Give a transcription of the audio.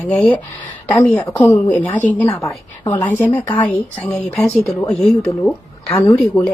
နိုင်ငံရဲ့တိုင်းပြည်ရဲ့အခွန်ဝင်ငွေအများကြီးနစ်နာပါတယ်နော်။လိုင်စင်မဲ့ကားတွေဆိုင်ကယ်တွေဖမ်းဆီးတယ်လို့အရေးယူတယ်လို့ဒါမျိုးတွေကိုလည်း။